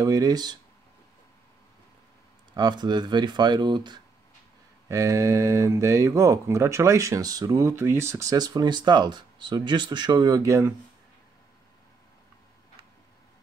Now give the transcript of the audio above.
It is. After that, verify root, and there you go. Congratulations, root is successfully installed. So just to show you again.